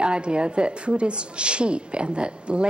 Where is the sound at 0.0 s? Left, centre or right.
Right.